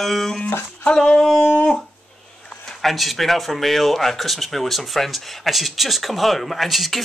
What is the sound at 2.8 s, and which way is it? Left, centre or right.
Speech, centre.